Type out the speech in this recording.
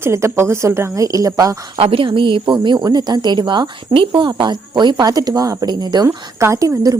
செலுத்த போக சொல்றாங்க. இல்லப்பா, அபிராமி எப்பவுமே உன்னை தான் தேடுவா, நீ போ அப்பா, போய் பார்த்துட்டு வா அப்படின்னதும் கார்த்தி வந்து.